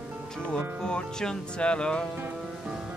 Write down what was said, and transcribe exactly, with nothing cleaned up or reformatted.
To a fortune teller.